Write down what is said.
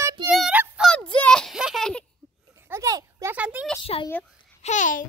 Beautiful day! Okay, we have something to show you. Hey.